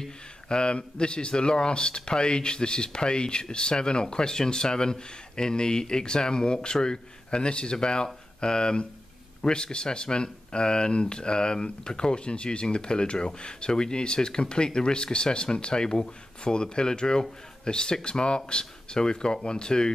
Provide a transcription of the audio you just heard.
This is the last page. This is page 7 or question 7 in the exam walkthrough, and this is about risk assessment and precautions using the pillar drill. So it says complete the risk assessment table for the pillar drill. There's 6 marks, so we've got 1, 2,